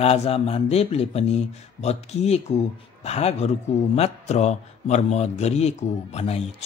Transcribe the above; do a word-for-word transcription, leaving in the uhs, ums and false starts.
राजा मानदेवले पनि भत्किएको भागहरूको मात्र मर्मत गरिएको भनाइ।